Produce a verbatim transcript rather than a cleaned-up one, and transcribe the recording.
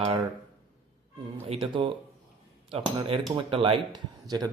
আর এটা তো আপনার এরকম একটা লাইট যেটা।